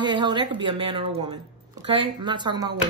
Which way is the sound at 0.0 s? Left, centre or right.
Centre.